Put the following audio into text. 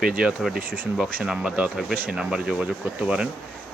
পেজে অথবা ডিসক্রিপশন বক্সে নাম্বার দেওয়া থাকবে, সেই নাম্বারে যোগাযোগ করতে পারেন।